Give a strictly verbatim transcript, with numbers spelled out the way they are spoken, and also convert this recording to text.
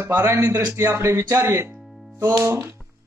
પારાયણની દ્રષ્ટિએ આપણે વિચારીએ તો.